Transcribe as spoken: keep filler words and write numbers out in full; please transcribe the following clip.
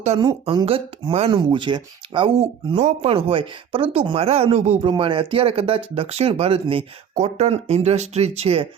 પોતાનું અંગત માનવું છે, આવું ન પણ હોય, પરંતુ મારા અનુભવ પ્રમાણે અત્યારે કદાચ દક્ષિણ ભારતની કોટન ઇન્ડસ્ટ્રી છે.